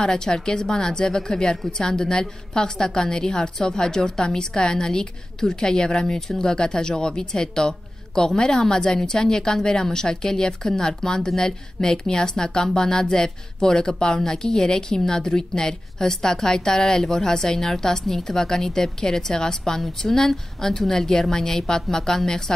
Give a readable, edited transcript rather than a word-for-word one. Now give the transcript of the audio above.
առաջարկեց բանաձևը քվեարկության դնել փախստականների հարցով հաջորդ ամիս կայանալիք Թուրքիա-Եվրամիություն գագաթաժողովից հետո։ Կողմերը համաձայնության եկան վերամշակել և քննարկման դնել մեկ միասնական բանաձև, որը կպարունակի երեք հիմնադրույթներ՝ հստակ հայտարարել, որ 1915 թվականի դեպքերը ցեղասպանություն են, ընդունել Գերմանիայի պատմական։